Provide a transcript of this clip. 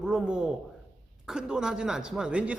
물론 뭐 큰 돈 하지는 않지만 왠지.